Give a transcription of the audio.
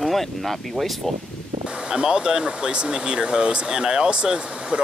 Coolant and not be wasteful. I'm all done replacing the heater hose, and I also put